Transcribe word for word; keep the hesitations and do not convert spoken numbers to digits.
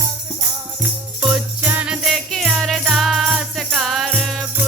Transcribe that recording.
پچھن دے کے ارداس کر۔